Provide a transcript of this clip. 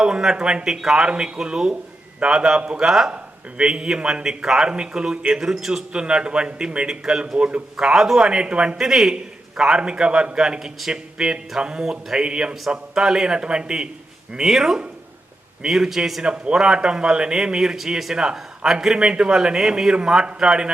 ఉన్నటువంటి కార్మికులు దాదాపుగా 1000 మంది కార్మికులు ఎదురు చూస్తున్నటువంటి మెడికల్ బోర్డు కాదు అనేటువంటిది కార్మిక వర్గానికి చెప్పే దమ్ము, ధైర్యం, సత్తా లేనటువంటి మీరు చేసిన పోరాటం వల్లనే, మీరు చేసిన అగ్రిమెంట్ వల్లనే, మీరు మాట్లాడిన.